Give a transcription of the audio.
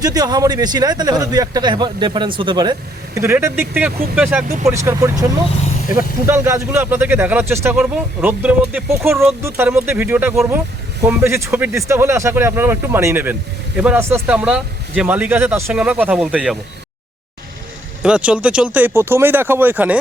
যদি আহামরি বেশি নেয় তাহলে হয়তো 2-1 টাকা ডিফারেন্স হতে পারে, কিন্তু রেটের দিক থেকে খুব বেশ একদম পরিষ্কার পরিচ্ছন্ন। এবার টোটাল গাছগুলো আপনাদেরকে দেখানোর চেষ্টা করব। রোদ্দুরের মধ্যে, প্রখর রোদ্দুর, তার মধ্যে ভিডিওটা করব। কম বেশি ছবির ডিস্টার্ব হলে আশা করি আপনারা একটু মানিয়ে নেবেন। এবার আস্তে আস্তে আমরা যে মালিক আছে তার সঙ্গে আমরা কথা বলতে যাব। এবার চলতে চলতে এই প্রথমেই দেখাবো এখানে।